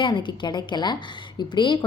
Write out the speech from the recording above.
எனக்கு கிடைக்கல. இப்படியே.